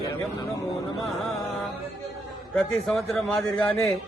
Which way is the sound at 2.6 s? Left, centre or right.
Centre.